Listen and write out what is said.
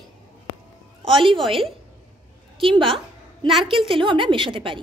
Olive oil কিংবা নারকেল তেলও আমরা মেশাতে পারি।